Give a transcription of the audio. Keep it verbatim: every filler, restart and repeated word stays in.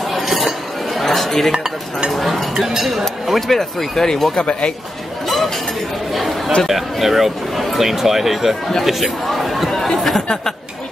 Us eating at the Thailand. I went to bed at three thirty, woke up at eight. Yeah, no real clean, tidy, so yeah.